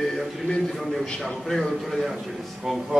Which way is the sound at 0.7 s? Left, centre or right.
Centre.